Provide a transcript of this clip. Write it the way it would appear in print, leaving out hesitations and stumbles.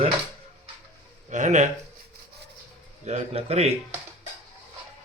હે ને, આ રીતના કરી.